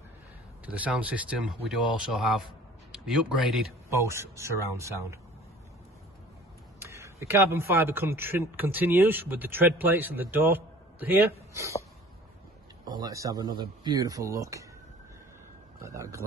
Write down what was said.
To the sound system, we do also have the upgraded Bose surround sound. The carbon fibre continues with the tread plates and the door here. Oh, let's have another beautiful look at that.